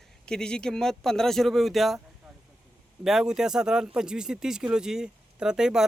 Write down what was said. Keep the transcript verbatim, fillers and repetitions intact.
की तिची किंमत पंधराशे रुपये होत्या. बॅग होत्या साधारण पंचवीस ते तीस किलोची. तर आता ही बारा.